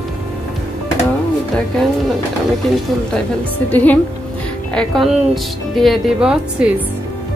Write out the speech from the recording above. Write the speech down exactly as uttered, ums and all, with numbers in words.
তো দেখেন আমি কিন্তু উল্টাই ফেলছি ডিম। এখন দিয়ে দিব চিজ।